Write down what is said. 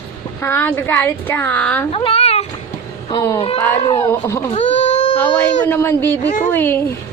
Ha? Gagalit ka ha? Oh, palo. Away mo naman, baby ko eh.